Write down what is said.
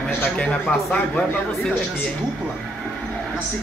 Aqui vai passar agora pra vocês aqui, hein? Dupla.